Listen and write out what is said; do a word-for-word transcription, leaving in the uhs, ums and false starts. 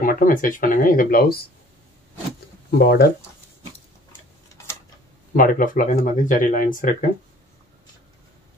மட்டும் மெசேஜ் பண்ணுங்கள். இது ப்ளவுஸ், பார்டர், பாடிக்குள்ள ஃபுல்லாகவே இந்த மாதிரி ஜரி லைன்ஸ் இருக்குது.